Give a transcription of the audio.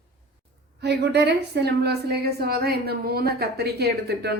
Hi കൂട്ടുകാരെ, സെലം ബ്ലോസിലേക്ക് സ്വാഗതം. ഇന്ന് 3 കത്തിരിക്ക എടുത്തിട്ടുണ്ട്.